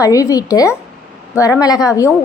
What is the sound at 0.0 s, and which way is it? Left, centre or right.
A woman's voice, centre.